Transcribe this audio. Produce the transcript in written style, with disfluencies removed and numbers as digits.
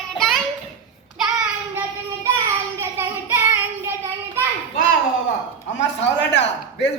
ড্যাং ড্যাং ড্যাং ড্যাং ড্যাং ড্যাং ড্যাং ড্যাং। বাহ বাহ বাহ, আমার শাওলাটা বেশ।